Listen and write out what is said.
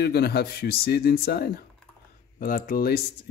You're gonna have few seeds inside, but at least